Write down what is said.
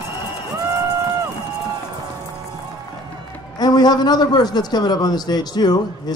And we have another person that's coming up on the stage too.